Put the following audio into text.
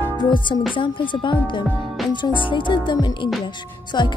Wrote some examples about them and translated them in English so I